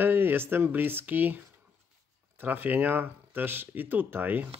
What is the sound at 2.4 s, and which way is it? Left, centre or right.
Speech, right.